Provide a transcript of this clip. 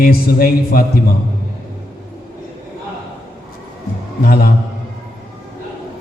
Suhail Fathima. நாலா.